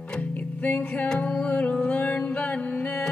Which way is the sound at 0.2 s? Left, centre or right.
Left.